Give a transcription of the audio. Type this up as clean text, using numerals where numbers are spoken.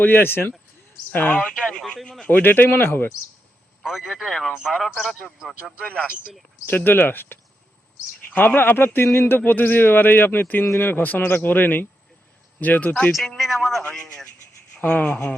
করিয়ে আসছেন। হ্যাঁ, ওই ডেটাই মনে হবে। ওই ডেটে 12, 13, 14, 14 লাস্ট। 14 লাস্ট। হ্যাঁ, আপনার 3 দিন তো প্রতিবারেই আপনি 3 দিনের ঘোষণাটা করে নেই, যেহেতু 3 দিন আমাদের হয়ে। হ্যাঁ।